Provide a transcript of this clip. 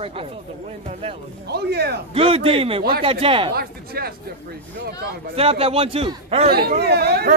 Right there. I felt the wind on that one. Oh, yeah. Good, Demon. Work that jab. Watch the chest, Jeffrey. You know what I'm talking about. Set up that 1-2. Hurt it.